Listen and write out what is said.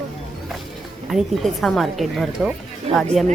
आणि तिथेच हा मार्केट भरतो. आधी आम्ही.